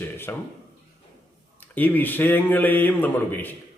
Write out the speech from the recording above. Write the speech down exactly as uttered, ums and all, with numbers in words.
ശേഷം ഈ വിഷയങ്ങളെയും നമ്മൾ ഉപേക്ഷിക്കും.